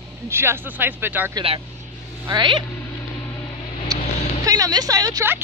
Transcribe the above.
Just the slightest bit darker there. All right. Coming down this side of the truck,